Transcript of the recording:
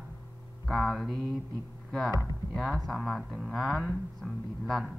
kali 3 ya sama dengan 9.